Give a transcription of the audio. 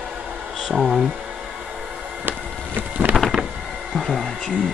Sign. Oh, jeez.